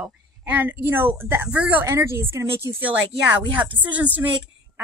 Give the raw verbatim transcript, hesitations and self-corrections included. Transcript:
And, you know, that Virgo energy is gonna make you feel like, yeah, we have decisions to make.